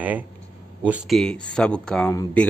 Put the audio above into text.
है उसके सब काम बिगड़।